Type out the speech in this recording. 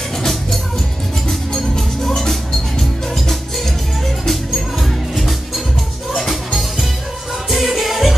Till you get.